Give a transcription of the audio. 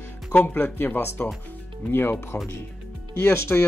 Kompletnie Was to nie obchodzi. I jeszcze